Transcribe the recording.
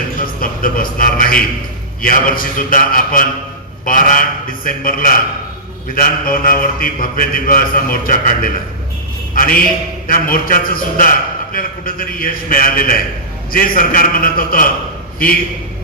स्तब्ध बसणार नाही. यावर्षी सुद्धा आपण 12 डिसेंबरला विधान भवनावरती भव्य दिव्य असा मोर्चा काढलेला आहे आणि त्या मोर्चाचं सुद्धा आपल्याला कुठेतरी यश मिळालेलं आहे. जे सरकार म्हणत होतं की